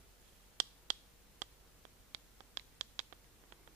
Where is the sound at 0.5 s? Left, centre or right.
Right.